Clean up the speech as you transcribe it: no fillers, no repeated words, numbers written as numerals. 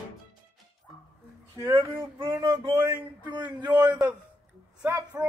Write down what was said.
Here you Bruno going to enjoy the saffron.